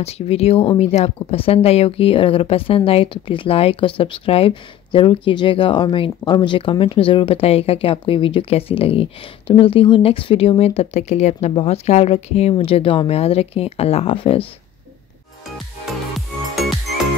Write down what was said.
आज की वीडियो उम्मीद है आपको पसंद आई होगी, और अगर पसंद आई तो प्लीज़ लाइक और सब्सक्राइब ज़रूर कीजिएगा और मुझे कमेंट में ज़रूर बताइएगा कि आपको ये वीडियो कैसी लगी। तो मिलती हूँ नेक्स्ट वीडियो में, तब तक के लिए अपना बहुत ख्याल रखें, मुझे दुआ में याद रखें। अल्लाह हाफ़िज़।